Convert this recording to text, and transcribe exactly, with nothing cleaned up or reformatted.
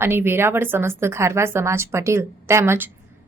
અને વેરાવળ સમસ્ત ખારવા સમાજ પટેલ તેમજ.